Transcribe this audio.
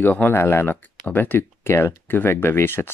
A halálának a betűkkel kövekbe vésett.